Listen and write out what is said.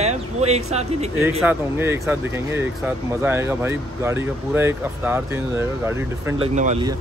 वो एक साथ ही दिखेंगे, एक साथ होंगे, एक साथ दिखेंगे, एक साथ मज़ा आएगा भाई। गाड़ी का पूरा एक अवतार चेंज हो जाएगा, गाड़ी डिफरेंट लगने वाली है।